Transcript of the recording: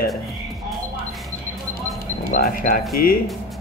Vamos baixar aqui.